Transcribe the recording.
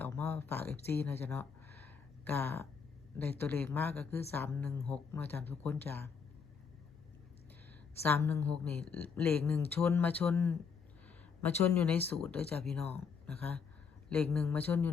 เอามาฝาก FC เนาะจ้ะเนาะ ก็ได้ตัวเลขมากก็คือ316เนาะจ้ะทุกคนจ้า316นี่เลขหนึ่งชนมาชนอยู่ในสูตรด้วยจ้ะพี่น้องนะคะ เลขหนึ่งมาชนอยู่